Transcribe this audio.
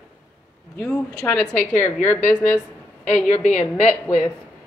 You trying to take care of your business and you're being met with